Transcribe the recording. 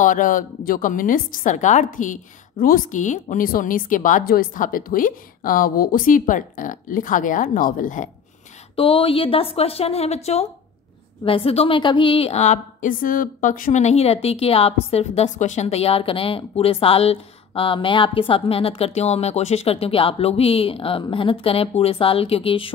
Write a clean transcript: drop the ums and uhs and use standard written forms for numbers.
और जो कम्युनिस्ट सरकार थी रूस की 1919 के बाद जो स्थापित हुई, वो उसी पर लिखा गया नॉवल है। तो ये 10 क्वेश्चन हैं बच्चों। वैसे तो मैं कभी आप इस पक्ष में नहीं रहती कि आप सिर्फ 10 क्वेश्चन तैयार करें पूरे साल। मैं आपके साथ मेहनत करती हूँ और मैं कोशिश करती हूँ कि आप लोग भी मेहनत करें पूरे साल, क्योंकि।